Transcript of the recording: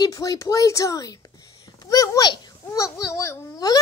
Play playtime. Wait, wait, wait, wait, wait. We're